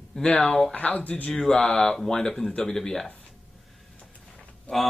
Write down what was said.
Now, how did you wind up in the WWF?